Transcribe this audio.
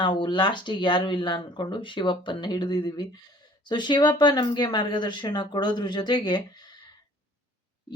ನಾವು ಲಾಸ್ಟಿಗೆ ಯಾರೂ ಇಲ್ಲ ಅಂದ್ಕೊಂಡು ಶಿವಪ್ಪನ ಹಿಡಿದಿದ್ದೀವಿ. ಸೊ ಶಿವಪ್ಪ ನಮಗೆ ಮಾರ್ಗದರ್ಶನ ಕೊಡೋದ್ರ ಜೊತೆಗೆ.